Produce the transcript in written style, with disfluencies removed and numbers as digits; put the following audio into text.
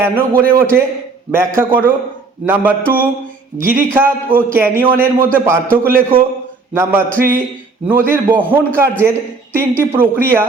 কেন গড়ে ওঠে ব্যাখ্যা করো। নাম্বার 2, গিরিখাত ও ক্যানিয়নের মধ্যে পার্থক্য লেখো। নাম্বার 3, নদীর বহন কার্যের তিনটি প্রক্রিয়া।